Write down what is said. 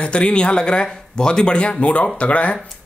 बेहतरीन यहाँ लग रहा है, बहुत ही बढ़िया, नो डाउट तगड़ा है।